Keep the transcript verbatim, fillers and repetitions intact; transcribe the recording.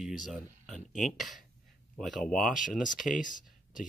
Use an, an ink, like a wash in this case, to